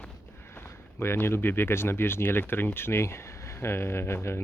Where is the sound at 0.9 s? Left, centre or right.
Left.